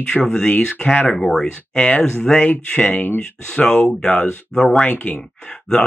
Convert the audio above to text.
Each of these categories. As they change, so does the ranking. Thus,